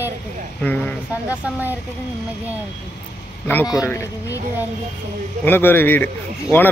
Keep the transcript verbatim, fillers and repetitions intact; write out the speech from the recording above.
இருக்குது. ம். சந்தோஷமா இருக்குது, நிம்மதியா இருக்குது. நமக்கு ஒரு வீடு. எங்களுக்கு வீடு வந்துச்சு. உனக்கு ஒரு வீடு. ஓனர்.